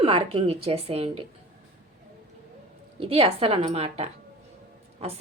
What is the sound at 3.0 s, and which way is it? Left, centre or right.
A woman's voice, right.